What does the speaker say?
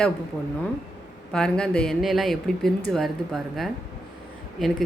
உப்பு போடணும். பாருங்கள், அந்த எண்ணெயெல்லாம் எப்படி பிரிஞ்சு வருது பாருங்கள். எனக்கு.